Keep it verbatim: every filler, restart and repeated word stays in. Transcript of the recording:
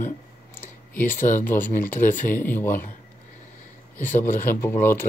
Y esta dos mil trece igual. Esta, por ejemplo, por la otra.